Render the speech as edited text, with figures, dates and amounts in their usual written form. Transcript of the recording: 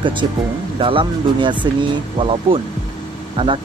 Berkecimpung dalam dunia seni walaupun anak.